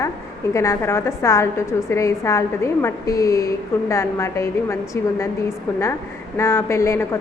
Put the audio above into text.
ఇంకా నా తర్వాత సాల్ట్ చూసిరా, ఈ సాల్ట్ది మట్టి కుండ అనమాట. ఇది మంచిగా ఉందని తీసుకున్నా. నా పెళ్ళైన.